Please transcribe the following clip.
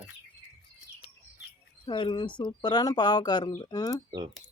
பாருங்க, சூப்பரான பாவக்காய் இருக்குது. ம்.